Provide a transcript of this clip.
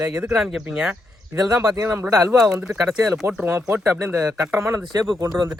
எதுக்குடான்னு கேட்பீங்க. இதில் தான் பார்த்தீங்கன்னா நம்மளோட அல்வா வந்துட்டு கடைசியாக அதில் போட்டுருவோம். போட்டு அப்படியே இந்த கட்டமான அந்த ஷேப்புக்கு கொண்டு வந்துட்டு.